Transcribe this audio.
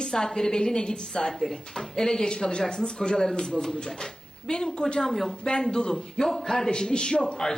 Saatleri belli ne gidiş saatleri. Eve geç kalacaksınız, kocalarınız bozulacak. Benim kocam yok, ben dulum. Yok kardeşim, iş yok.